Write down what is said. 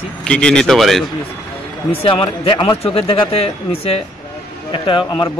কি কি নিতে পারে? নিচে আমার চোখের দেখাতে নিচে একটা আমার।